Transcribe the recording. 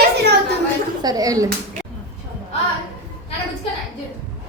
అవుతుంది. సరే, వెళ్ళు.